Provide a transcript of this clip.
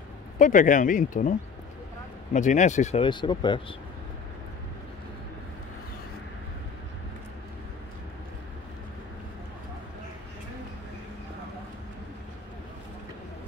Poi perché hanno vinto, no? Immaginassi se avessero perso.